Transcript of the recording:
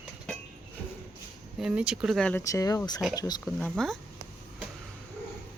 ఎన్ని చిక్కుడుకాయలు వచ్చాయో ఒకసారి చూసుకుందామా.